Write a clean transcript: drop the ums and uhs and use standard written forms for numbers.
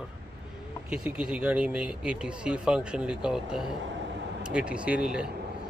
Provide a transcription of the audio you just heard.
किसी किसी गाड़ी में ETC function लिखा होता है, ETC relay.